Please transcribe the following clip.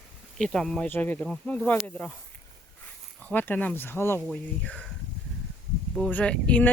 І там майже відро. Ну, два відра. Хватить нам з головою їх. Бо вже і на.